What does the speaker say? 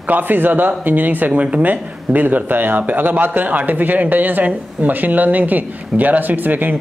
काफ़ी ज़्यादा engineering segment में डील करता है। यहाँ पे अगर बात करें artificial intelligence and machine learning की, 11 सीट्स वेकेंट।